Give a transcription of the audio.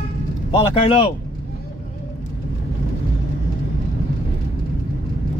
Fala, Carlão!